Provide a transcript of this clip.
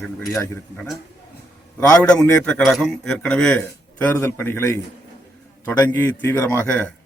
வெளியாகியிருக்கின்றன. திராவிட முன்னேற்றக் கழகம் ஏற்கனவே தேர்தல் பணிகளை தொடங்கி தீவிரமாக